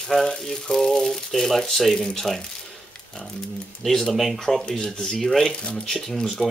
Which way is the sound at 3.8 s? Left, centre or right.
Centre.